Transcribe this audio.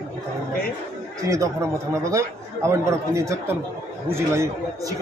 Chini dophano mwthangna bagwi aboni borok tini jotto bujilai.